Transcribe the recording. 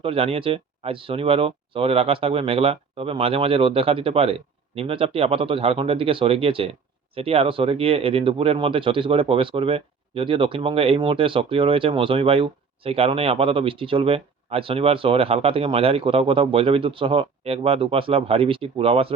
জানিয়েছে, আজ শনিবারও শহরের আকাশ থাকবে মেঘলা, তবে মাঝে মাঝে রোদ দেখা দিতে পারে। নিম্নচাপটি আপাতত ঝাড়খণ্ডের দিকে সরে গিয়েছে। সেটি আরও সরে গিয়ে এদিন দুপুরের মধ্যে ছত্তিশগড়ে প্রবেশ করবে। যদিও দক্ষিণবঙ্গে এই মুহূর্তে সক্রিয় রয়েছে মৌসুমি বায়ু, সেই কারণেই আপাতত বৃষ্টি চলবে। আজ শনিবার শহরে হালকা থেকে মাঝারি, কোথাও কোথাও বজ্রবিদ্যুৎ সহ এক বা দুপাশলা ভারী বৃষ্টির পূর্বাভাস।